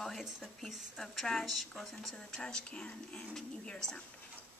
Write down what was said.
Hits the piece of trash, goes into the trash can, and you hear a sound.